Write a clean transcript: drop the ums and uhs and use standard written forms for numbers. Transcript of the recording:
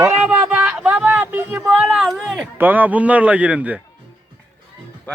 Baba, baba bizim oğlan ver. Bana bunlarla gelindi.